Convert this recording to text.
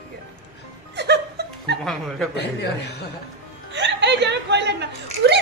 এই যে কইলেন না।